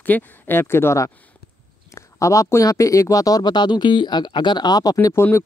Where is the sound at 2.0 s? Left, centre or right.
Left.